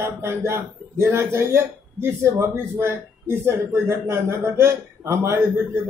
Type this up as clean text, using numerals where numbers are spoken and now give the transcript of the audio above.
का अंजाम देना चाहिए, जिससे भविष्य में इस तरह कोई घटना न घटे। हमारे बेटे।